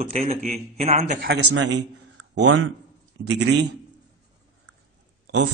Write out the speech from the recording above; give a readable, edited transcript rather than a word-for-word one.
كنت قايل لك إيه؟ هنا عندك حاجة اسمها إيه؟ 1 degree of.